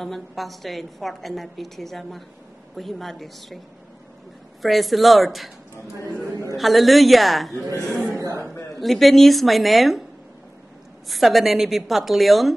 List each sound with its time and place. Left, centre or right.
0.0 s a woman's voice: centre
4.6 s a woman's voice: centre
6.5 s a woman's voice: centre
8.1 s chuckle: right
8.8 s a woman's voice: centre
11.1 s a woman's voice: centre